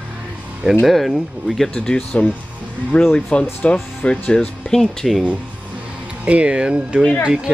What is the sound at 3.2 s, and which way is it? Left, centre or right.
Speech, left.